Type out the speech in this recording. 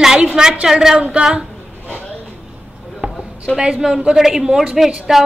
Live match चल रहा है उनका। सो गाइस मैं उनको थोड़े इमोट्स भेजता।